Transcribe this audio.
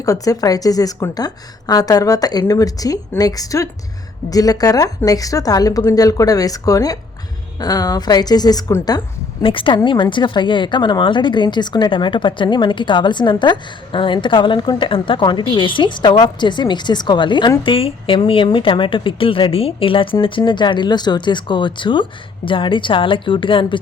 కొద్దిసేపు ఫ్రై చేసేసుకుంటా. ఆ తర్వాత ఎండుమిర్చి, నెక్స్ట్ జీలకర్ర, నెక్స్ట్ తాలింపు గింజలు కూడా వేసుకొని ఫ్రై చేసేసుకుంటా. నెక్స్ట్ అన్నీ మంచిగా ఫ్రై అయ్యాక మనం ఆల్రెడీ గ్రైండ్ చేసుకున్న టమాటో పచ్చడిని మనకి కావాల్సినంత, ఎంత కావాలనుకుంటే అంత క్వాంటిటీ వేసి స్టవ్ ఆఫ్ చేసి మిక్స్ చేసుకోవాలి. అంతే, yummy yummy tomato pickle ready. ఇలా చిన్న చిన్న జాడీల్లో స్టోర్ చేసుకోవచ్చు. జాడీ చాలా క్యూట్గా అనిపిస్తుంది.